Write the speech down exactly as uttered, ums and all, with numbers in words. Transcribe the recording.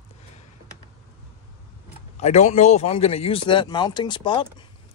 I don't know if I'm gonna use that mounting spot.